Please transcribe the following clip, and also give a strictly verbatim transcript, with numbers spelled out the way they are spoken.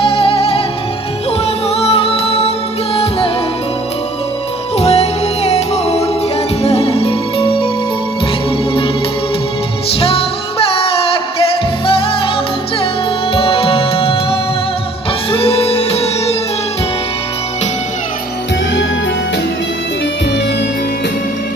왜 못 가나, 왜 못 가나, 외로운 창밖에 남자. 박수!